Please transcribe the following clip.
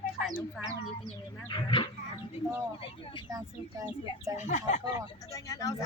ค่ะน้องฟ้าวันนี้เป็นยังไงบ้างคะ ก็การสนุกกายสนุกใจนะคะก็เป็น